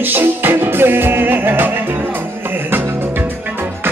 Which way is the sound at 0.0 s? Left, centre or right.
Right.